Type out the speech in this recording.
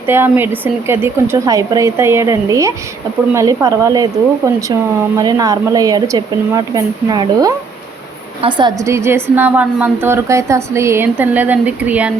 ఆ మెడిసిన్కి అది కొంచెం హైపర్ అయితే అయ్యాడండి. ఇప్పుడు మళ్ళీ పర్వాలేదు, కొంచెం మళ్ళీ నార్మల్ అయ్యాడు, చెప్పిన మాట వింటున్నాడు. ఆ సర్జరీ చేసిన 1 మంత్ వరకు అయితే అసలు ఏం తినలేదండి క్రియాన్.